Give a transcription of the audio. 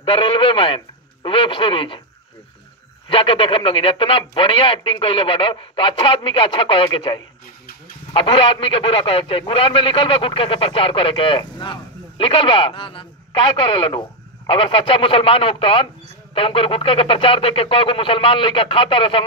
The railway man web series जाके देखम लगिन, इतना बढ़िया एक्टिंग कैले बाड़न। तो अच्छा आदमी के अच्छा कहे के चाहिए आ बुरा आदमी के बुरा कहे के चाहिए। कुरान में लिखल बा गुटखा के प्रचार करे के? लिखल बा? काय करेलन उ? अगर सच्चा मुसलमान होतन तो उनकर गुटखा के प्रचार देख के कय गो मुसलमान लड़का खाता रहे।